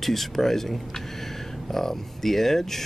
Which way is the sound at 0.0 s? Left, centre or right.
Centre.